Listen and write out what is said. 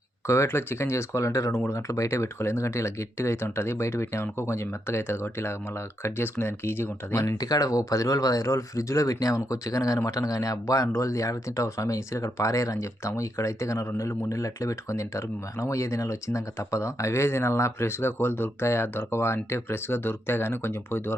కువైట్లో చికెన్ చేసుకోవాలంటే 2-3 గంటలు బయటే పెట్టుకోవాలి. ఎందుకంటే ఇలా గట్టిగా అయితే ఉంటుంది. బయట పెట్టినామనుకో కొంచెం మెత్తగా అవుతుంది కాబట్టి ఇలా మళ్ళీ కట్ చేసుకునే దానికి ఈజీగా ఉంటుంది. మన ఇంటికాడ ఓ 10 రోజులు 15 రోజులు ఫ్రిడ్జ్లో పెట్టినామనుకో చికెన్ కానీ మటన్ కానీ అబ్బా అన్ని రోజులు ఏడ తింటావు స్వామి ఇసిరి ఇక్కడ పారేయరు అని చెప్తాము. ఇక్కడైతే కన్నా 2 నెలలు 3 నెలలు అట్లే పెట్టుకొని తింటారు. మనము ఏ దినాలు వచ్చిందాక తప్పదు. అవే దినాలన ఫ్రెష్గా కోళ్ళు దొరుకుతాయా దొరకవా అంటే ఫ్రెష్గా దొరుకుతాయి కానీ కొంచెం పోయి దూరం.